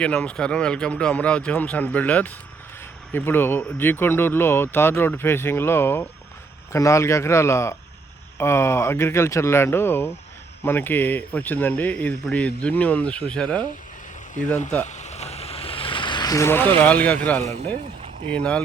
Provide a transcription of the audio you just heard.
నమస్కారం. Welcome to Amaravati Homes and Builders. ఇప్పుడు జీకొండూరులో tar road ఫేసింగ్లో ఒక 4 ఎకరాల అగ్రికల్చర్ ల్యాండ్ మనకి వచ్చిందండి. ఇది ఇప్పుడు ఈ దున్ని ఉంది చూసారా, ఇదంతా ఇది మొత్తం 4 ఎకరాలండి. ఈ 4